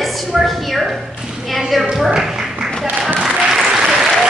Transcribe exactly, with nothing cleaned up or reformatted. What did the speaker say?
Who are here and their work. The